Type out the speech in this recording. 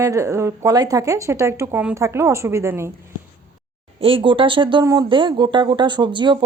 কলাই থাকে সেটা একটু কম থাকলেও অসুবিধা নেই। এই গোটা সেদ্ধর মধ্যে গোটা গোটা সবজিও।